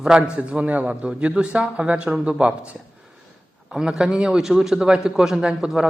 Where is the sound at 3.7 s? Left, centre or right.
Centre.